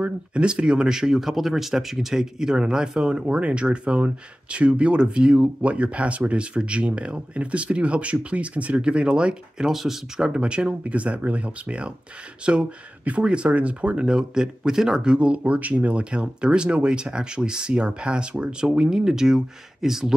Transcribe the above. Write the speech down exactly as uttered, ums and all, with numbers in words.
In this video, I'm gonna show you a couple different steps you can take either on an iPhone or an Android phone to be able to view what your password is for Gmail. And if this video helps you, please consider giving it a like and also subscribe to my channel because that really helps me out. So before we get started, it's important to note that within our Google or Gmail account, there is no way to actually see our password. So what we need to do is look